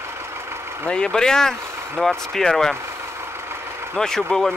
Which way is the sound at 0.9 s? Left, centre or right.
Centre.